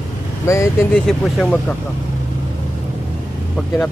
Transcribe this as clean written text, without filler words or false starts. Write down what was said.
May tendency po siyang magka-crack. Pag